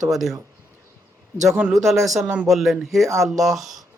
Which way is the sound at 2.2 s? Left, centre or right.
Centre.